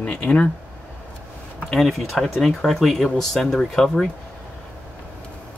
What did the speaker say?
And hit enter. And if you typed it incorrectly, it will send the recovery.